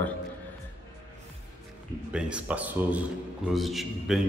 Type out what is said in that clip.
Bem espaçoso, closet bem